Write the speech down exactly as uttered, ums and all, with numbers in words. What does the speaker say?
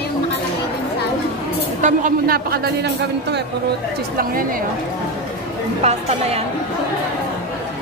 Yung nakalagay dun sa ano. Ito mukhang napakadali lang gawin to eh. Puro cheese lang yan eh. Oh. Yung pasta na yan.